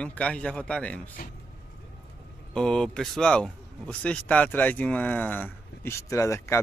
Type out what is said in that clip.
Um carro e já voltaremos. Ô pessoal, você está atrás de uma estrada.